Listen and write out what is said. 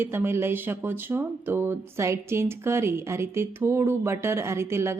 તમે લઈ શકો છો. તો સાઈડ ચેન્જ કરી આ રીતે થોડું બટર આ રીતે લગાવી.